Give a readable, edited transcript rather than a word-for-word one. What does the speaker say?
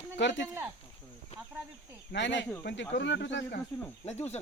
करते. 11 बिबटे. नाही नाही, पण ते करून ठेवतात का? नाही, दिवसा.